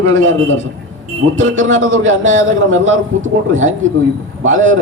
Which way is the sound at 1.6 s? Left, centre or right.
Right.